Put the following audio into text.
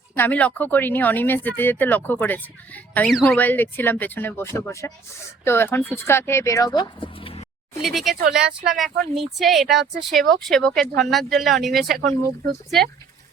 আমি লক্ষ্য করিনি, অনিমেষ যেতে যেতে লক্ষ্য করেছে। আমি মোবাইল দেখছিলাম পেছনে বসে বসে। তো এখন ফুচকা খেয়ে বেরোবো। দিকে চলে আসলাম এখন নিচে। এটা হচ্ছে সেবক, সেবকের ঝর্ণার জন্য অনিমেষ এখন মুখ ধুচ্ছে।